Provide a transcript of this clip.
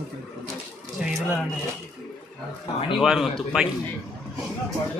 சரி, இதில் இங்கே பாருங்க துப்பாக்கி.